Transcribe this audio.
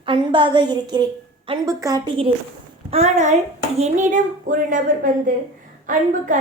அன்பாக இருக்கிறேன், அன்பு காட்டுகிறேன். ஆனால் என்னிடம் ஒரு நபர் வந்து அன்பு.